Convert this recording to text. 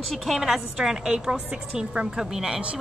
She came in as a stray on April 16th from Covina, and she